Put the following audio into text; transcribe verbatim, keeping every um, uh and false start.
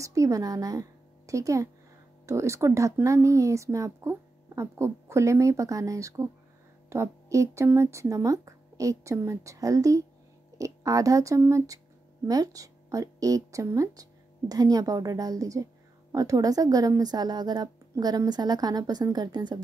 Crispy बनाना है, ठीक है। तो इसको ढकना नहीं है, इसमें आपको आपको खुले में ही पकाना है इसको। तो आप एक चम्मच नमक, एक चम्मच हल्दी, आधा चम्मच मिर्च और एक चम्मच धनिया पाउडर डाल दीजिए और थोड़ा सा गरम मसाला, अगर आप गरम मसाला खाना पसंद करते हैं सब।